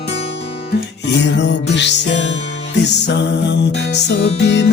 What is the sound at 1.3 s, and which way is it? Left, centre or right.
Music, left.